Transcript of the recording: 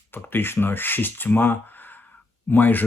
Фактично шістьма майже.